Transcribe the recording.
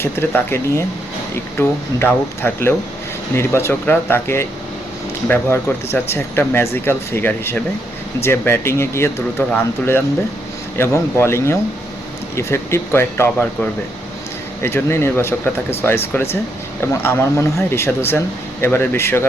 ক্ষেত্রে তাকে নিয়ে একটু ডাউট থাকলেও নির্বাচকরা তাকে ব্যবহার করতে চাচ্ছে একটা ম্যাজিক্যাল ফিগার হিসেবে, যে ব্যাটিংয়ে গিয়ে দ্রুত রান তুলে আনবে এবং বোলিংয়েও ইফেক্টিভ কয়েকটা ওভার করবে। এই জন্যই নির্বাচকরা তাকে চয়েস করেছে এবং আমার মনে হয় রিশাদ হোসেন এবারের বিশ্বকাপ।